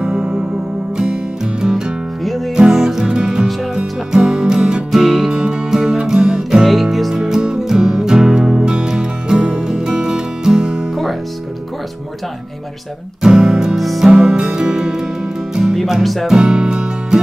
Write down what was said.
Feel the arms that reach out to hold me. D in the evening when the day is through. Chorus. Go to the chorus one more time. A minor 7. Summer breeze. B minor 7.